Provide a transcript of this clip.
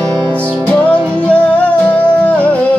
It's one love.